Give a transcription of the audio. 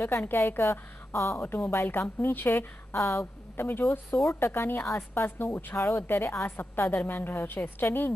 કારણ કે આ એક ઓટોમોબાઈલ કંપની છે. તમે જુઓ, 16 ટકાની આસપાસનો ઉછાળો અત્યારે આ સપ્તાહ દરમિયાન રહ્યો છે. સ્ટડી.